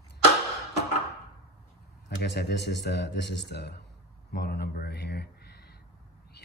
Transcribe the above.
Like I said, this is the model number right here.